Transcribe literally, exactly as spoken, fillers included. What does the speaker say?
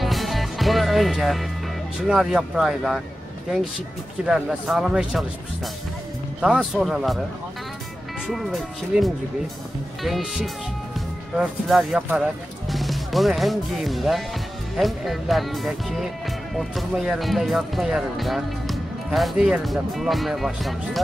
Bunu önce çınar yaprağıyla, değişik bitkilerle sağlamaya çalışmışlar. Daha sonraları çul ve kilim gibi değişik örtüler yaparak bunu hem giyimde hem evlerindeki oturma yerinde, yatma yerinde, perde yerinde kullanmaya başlamışlar.